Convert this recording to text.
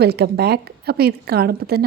Welcome back. അപ്പോൾ ഇത് കാണുമ്പോൾ തന്നെ